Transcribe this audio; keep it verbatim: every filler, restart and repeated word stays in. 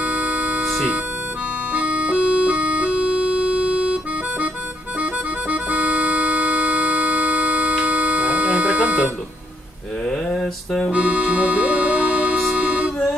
Si. Tá? Já entra cantando. Esta é a última vez que me